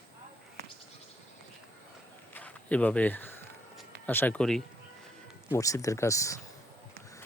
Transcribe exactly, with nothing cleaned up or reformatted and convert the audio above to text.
এভাবে আশা করি মসজিদের কাজ।